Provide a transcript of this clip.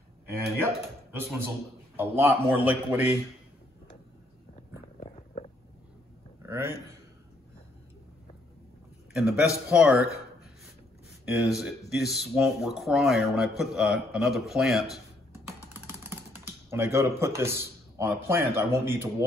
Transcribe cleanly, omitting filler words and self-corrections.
And yep, this one's a lot more liquidy. All right. And the best part is this won't require, when I put another plant, when I go to put this on a plant, I won't need to